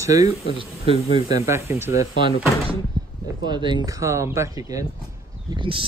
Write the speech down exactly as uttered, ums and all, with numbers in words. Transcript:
Two, I'll just move them back into their final position. If I then calm back again, you can